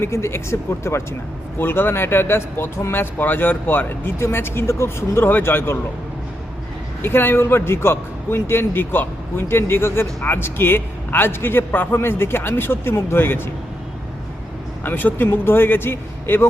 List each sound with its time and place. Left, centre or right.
0.0 s speech: left
7.0 s speech: left
14.8 s speech: left